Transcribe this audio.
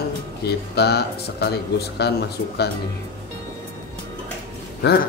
Kita sekaliguskan masukkan nih. Nah,